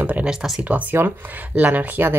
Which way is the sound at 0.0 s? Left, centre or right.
Right.